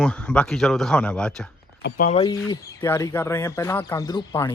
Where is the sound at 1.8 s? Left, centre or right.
Left.